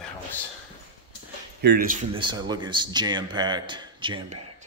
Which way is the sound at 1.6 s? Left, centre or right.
Right.